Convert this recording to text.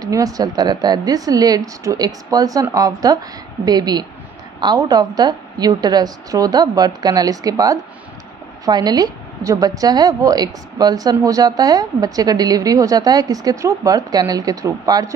Continuous चलता रहता है। This leads to expulsion of the baby out of the uterus through the birth canal. इसके बाद finally जो बच्चा है वो एक्सपल्सन हो जाता है, बच्चे का डिलीवरी हो जाता है, किसके through? Birth canal के थ्रू।